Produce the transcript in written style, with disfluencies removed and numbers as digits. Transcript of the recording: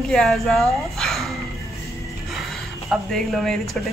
क्या ऐसा। अब देख लो मेरे छोटे।